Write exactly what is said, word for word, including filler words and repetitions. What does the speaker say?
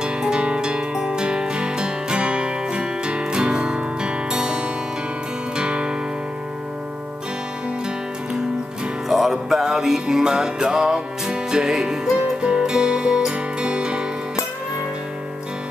Thought about eating my dog today.